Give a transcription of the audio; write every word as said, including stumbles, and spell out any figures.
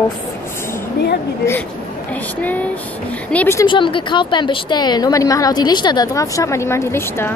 Nee, haben die nicht. Echt nicht? Nee, bestimmt schon gekauft beim Bestellen. Oh mal, die machen auch die Lichter da drauf. Schaut mal, die machen die Lichter.